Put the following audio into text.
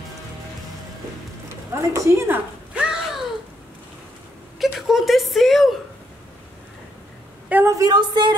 Valentina! O que que aconteceu? Ela virou sereia!